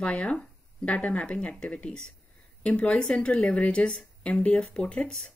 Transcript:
Via data mapping activities. Employee Central leverages MDF portlets.